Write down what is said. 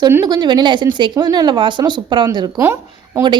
So இன்னும் கொஞ்சம் vanilla essence சேர்க்கும்போது நல்லா வாசமாக சூப்பராக வந்து இருக்கும். உங்கள்கிட்ட.